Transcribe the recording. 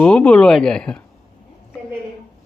બોલવા જાય છે.